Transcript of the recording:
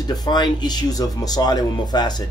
Define issues of masalih and mafasid.